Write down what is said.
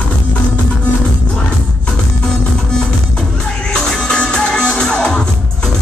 (no speech)